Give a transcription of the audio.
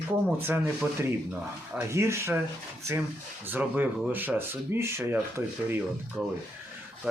Нікому це не потрібно. А гірше цим зробив лише собі, що я в той період, коли